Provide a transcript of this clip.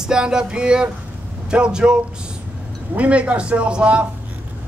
Stand up here, tell jokes. We make ourselves laugh.